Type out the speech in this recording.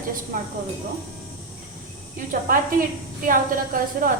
Adjust ಮಾಡ್ಕೋಬೇಕು. ನೀವು ಚಪಾತಿ ಹಿಟ್ಟು ಯಾವ ಥರ ಕಲಸಿರೋ.